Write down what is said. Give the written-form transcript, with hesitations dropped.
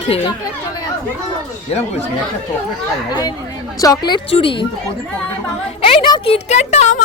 খেয়ে। এরকম করিস না, একটা চকলেট খাই না। চকলেট চুরি। এই না, কিটক্যাটটা।